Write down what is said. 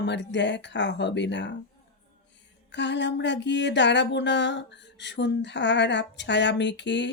আমার দেখা হবে না। কাল আমরা গিয়ে দাঁড়াবো না সন্ধ্যার আবছায়া মেখে।